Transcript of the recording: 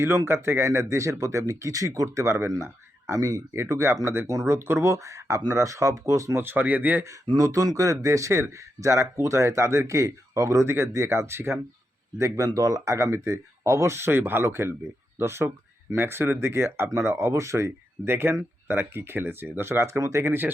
শ্রীলঙ্কার থেকে আইনা দেশের প্রতি আপনি কিছুই করতে পারবেন না। আমি এটুকু আপনাদেরকে অনুরোধ করব, আপনারা সব কোচ মোচ ছড়িয়ে দিয়ে নতুন করে দেশের যারা কোচ আছে তাদেরকে অগ্রাধিকার দিয়ে কাজ শেখান, দেখবেন দল আগামীতে অবশ্যই ভালো খেলবে। দর্শক, ম্যাক্সওয়েলের দিকে আপনারা অবশ্যই দেখেন তারা কি খেলেছে। দর্শক, আজকের মতো এখানেই শেষ।